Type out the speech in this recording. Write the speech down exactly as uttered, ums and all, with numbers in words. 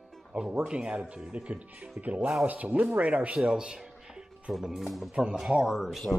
of a working attitude. It could, it could allow us to liberate ourselves from the, from the horrors of